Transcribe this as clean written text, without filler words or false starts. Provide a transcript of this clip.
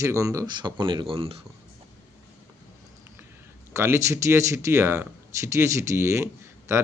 গন্ধ? স্বপনের গন্ধ। কালি ছিটিয়ে ছিটিয়ে তার।